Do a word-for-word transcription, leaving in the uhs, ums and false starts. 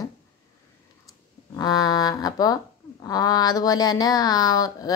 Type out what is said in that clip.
അപ്പോൾ അതുപോലെ തന്നെ.